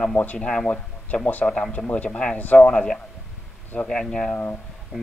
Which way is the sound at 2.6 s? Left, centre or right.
Centre.